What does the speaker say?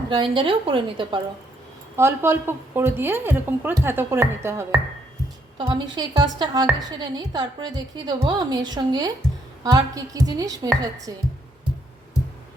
গ্রাইন্ডারেও করে নিতে পারো। অল্প অল্প করে দিয়ে এরকম করে থেতো করে নিতে হবে। তো আমি সেই কাজটা আগে সেরে নিই, তারপরে দেখিয়ে দেবো আমি এর সঙ্গে আর কি কি জিনিস মেশাচ্ছি।